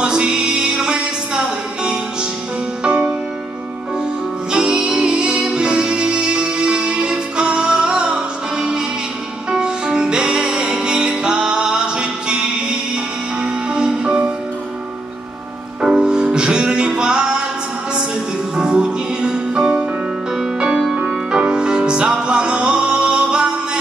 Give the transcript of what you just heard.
Зір ми стали інші, ніби в кожній декілька життів. Жирні пальці ситих буднів, заплановане.